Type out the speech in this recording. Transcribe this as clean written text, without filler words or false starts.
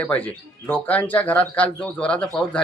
पाहिजे. लोकांच्या घरात काल जो जोराचा पाऊस झाला.